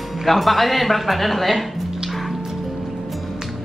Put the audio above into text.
Gampang aja yang berat badan saya.